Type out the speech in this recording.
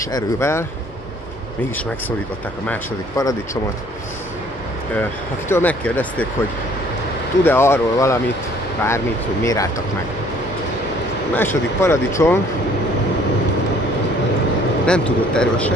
Erővel mégis megszólították a második paradicsomot, akitől megkérdezték, hogy tud-e arról valamit, bármit, hogy miért álltak meg. A második paradicsom nem tudott erről.